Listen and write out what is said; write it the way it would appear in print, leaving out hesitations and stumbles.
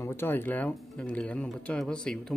ลวงพ่อจ้อยอีกแล้วหนึ่งเหรียญหลวงพ่อจ้อยวัดศรีอุทุม